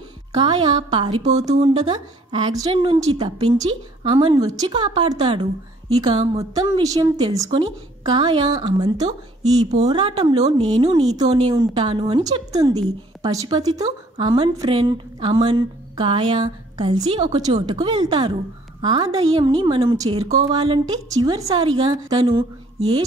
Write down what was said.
కాయ పారిపోతూ ఉండగా యాక్సిడెంట్ నుంచి తప్పించి అమన్ వచ్చి కాపాడుతాడు. ఇక మొత్తం విషయం తెలుసుకొని కాయ అమన్తో ఈ పోరాటంలో నేను నీతోనే ఉంటాను అని చెప్తుంది. పశుపతితో అమన్ ఫ్రెండ్ అమన్ కాయ కలిసి ఒక చోటకు వెళ్తారు. ఆ దయ్యంని మనం చేరుకోవాలంటే చివరిసారిగా తను ఏ